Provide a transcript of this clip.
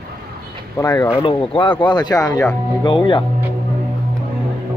Con này gọi là độ quá quá thời trang nhỉ, gấu nhỉ.